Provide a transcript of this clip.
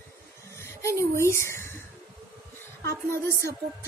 Anyways, আপনাদের support.